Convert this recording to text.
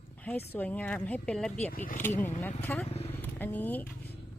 ให้สวยงามให้เป็นระเบียบอีกทีหนึ่งนะคะ อันนี้